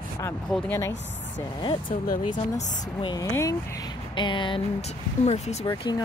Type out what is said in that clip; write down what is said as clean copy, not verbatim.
I'm holding a nice sit. So Lily's on the swing and Murphy's working